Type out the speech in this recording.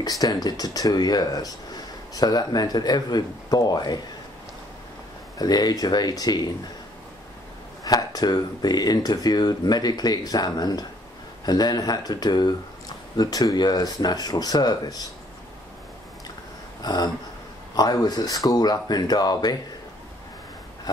Extended to 2 years. So that meant that every boy at the age of 18 had to be interviewed, medically examined, and then had to do the 2 years national service. I was at school up in Derby.